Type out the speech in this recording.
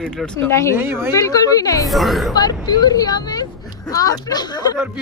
नहीं, बिल्कुल भी नहीं। Puerperium is after.